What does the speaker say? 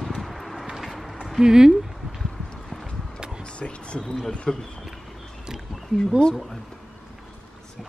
Mhm. 1605. Wo? So alt.